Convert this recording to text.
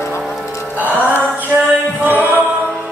อาจเคยพบ